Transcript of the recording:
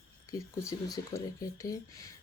কুচি কুচি করে কেটে।